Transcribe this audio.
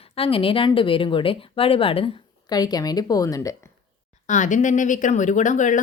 അങ്ങനെ രണ്ടുപേരും കൂടെ വഴിപാട് കഴിക്കാൻ വേണ്ടി പോകുന്നുണ്ട്. ആദ്യം തന്നെ വിക്രം ഒരു കുടം വെള്ളം.